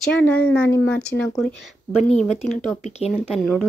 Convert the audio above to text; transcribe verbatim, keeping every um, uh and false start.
Channel. ನಾನು ನಿಮ್ಮ ಅರ್ಚನಾ ಕುರಿ. ಬನ್ನಿ, ಇವತ್ತಿನ ಟಾಪಿಕ್ ಏನಂತ ನೋಡೋಣ.